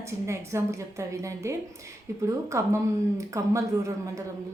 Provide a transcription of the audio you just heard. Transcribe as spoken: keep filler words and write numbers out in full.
చిన్న ఎగ్జాంపుల్ చెప్తా వినండి. ఇప్పుడు ఖమ్మం ఖమ్మం రూరల్ మండలంలో.